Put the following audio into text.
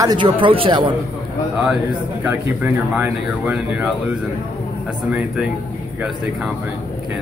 How did you approach that one? You just got to keep it in your mind that you're winning, you're not losing. That's the main thing. You got to stay confident. You can't.